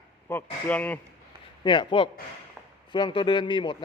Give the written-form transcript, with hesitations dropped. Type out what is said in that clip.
พวกเฟือง เนี่ยพวก เฟืองตัวเดินมีหมด